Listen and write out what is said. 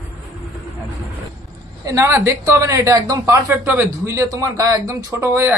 না না দেখতে হবে না, এটা একদম পারফেক্ট হবে, ধুইলে তোমার গায়ে একদম ছোট হয়ে।